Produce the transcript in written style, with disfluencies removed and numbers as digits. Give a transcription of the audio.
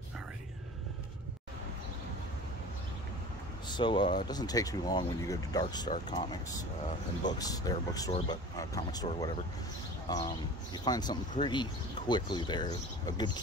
Alrighty. So it doesn't take too long when you go to Dark Star Comics and Books, their bookstore, but comic store, whatever. You find something pretty quickly there, a good